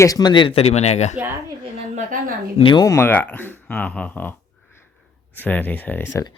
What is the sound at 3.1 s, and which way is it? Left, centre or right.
Speech, left.